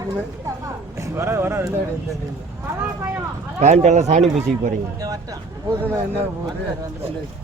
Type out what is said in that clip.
பேண்ட்டெல்லாம் சாணி பூசிக்க போகிறீங்க. பூசணா என்ன போகுது?